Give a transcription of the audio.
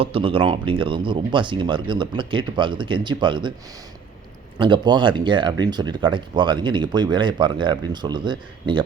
தின்னுக்கிறோம் அப்படிங்கிறது வந்து ரொம்ப அசிங்கமாக இருக்குது. இந்த பிள்ளை கேட்டு பார்க்குது, கெஞ்சி பார்க்குது. அங்கே போகாதீங்க அப்படின்னு சொல்லிட்டு, கடைக்கு போகாதீங்க, நீங்கள் போய் வேலையை பாருங்கள் அப்படின்னு சொல்லுது. நீங்கள்.